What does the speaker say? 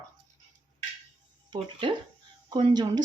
போட்டுட்டு கொஞ்சோண்டு.